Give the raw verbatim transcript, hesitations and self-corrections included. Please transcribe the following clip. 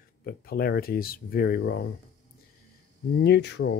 But polarity is very wrong. Neutral.